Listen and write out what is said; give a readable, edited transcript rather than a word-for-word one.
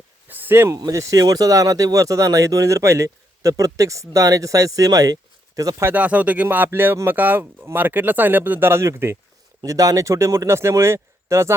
Same म्हणजे शेवटचा दाणा ते वरचा दाणा हे दोन्ही जर पाहिले तर प्रत्येक दाण्याची साईज सेम आहे. त्याचा फायदा असा होतो की मग आपल्या मका मार्केटला चांगल्या दरात विकते, म्हणजे दाणे छोटे मोठे नसल्यामुळे त्याला.